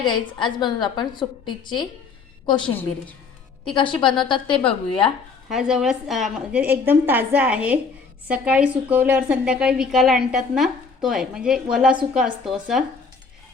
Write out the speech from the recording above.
Guys, आज बनवतो आपण सुकटीची कोशिंबीर. ती कशी बनवतात ते बघूया. हा जवळ म्हणजे एकदम ताजा आहे. सकाळी सुकवल्यावर संध्याकाळी विकायला आणतात ना, तो आहे. म्हणजे वला सुका असतो असा.